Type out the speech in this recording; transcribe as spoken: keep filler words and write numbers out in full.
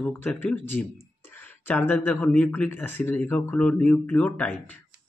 একটি জীব। চার দাগ দেখো, নিউক্লিক অ্যাসিডের একক হলো নিউক্লিওটাইড।